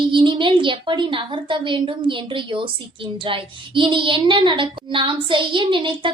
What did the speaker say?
இனிமேல் எப்படி நகர்த்த வேண்டும் என்று யோசிக்கின்றாய். இனி என்ன நடக்கும்? நாம் செய்ய நினைத்த